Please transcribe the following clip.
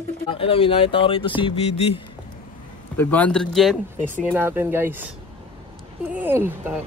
Ang ina, may nakita ko rito CBD. 500 yen. Testingin natin, guys.